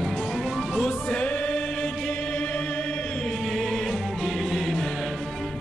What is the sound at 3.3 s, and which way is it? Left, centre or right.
Music, centre.